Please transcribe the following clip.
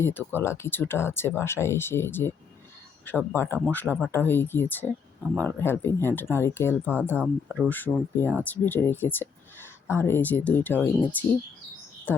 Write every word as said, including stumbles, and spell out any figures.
যেহেতু কলা কিছুটা আছে, বাসায় এসে যে সব বাটা মশলা বাটা হয়ে গিয়েছে। আমার হেল্পিং হ্যান্ড নারিকেল, বাদাম, রসুন, পেঁয়াজ বেটে রেখেছে। আর এই যে দুইটাও এনেছি।